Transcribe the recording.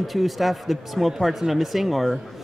Into stuff, the small parts that are missing, or?